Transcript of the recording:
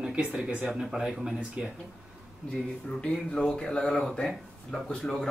किस तरीके से आपने पढ़ाई को मैनेज किया है? जी, रूटीन लोगों के अलग अलग होते हैं, मतलब कुछ लोग।